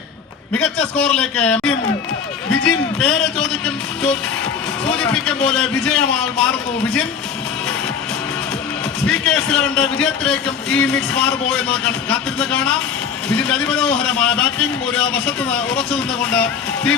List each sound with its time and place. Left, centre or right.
0.5 s a man's voice: centre
4.9 s a man's voice: centre
9.0 s a man's voice: centre